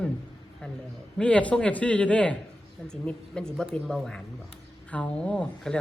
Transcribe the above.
หั่นแล้ว มีเอฟซงเอฟซีอยู่เด้ มันสิบ่เป็นเบาหวานบ่ เอาก็แล้ว